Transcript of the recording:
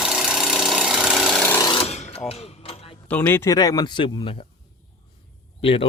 อ๋อ ตรงนี้ที่แรกมันซึมนะครับ เปลี่ยน